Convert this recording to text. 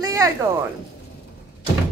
Leo gone?